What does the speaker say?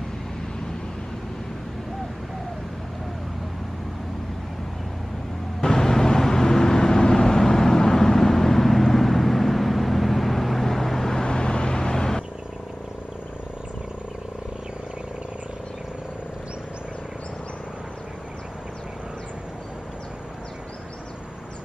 (no speech)